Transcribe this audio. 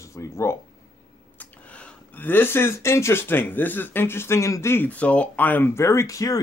League role. This is interesting. This is interesting indeed. So I am very curious.